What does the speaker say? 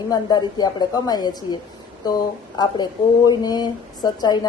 ઈમાનદારીથી આપણે કમાઈએ છીએ તો આપણે કોઈને સચ્ચાઈના.